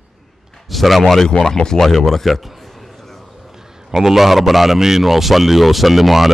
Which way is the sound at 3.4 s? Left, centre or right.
Centre.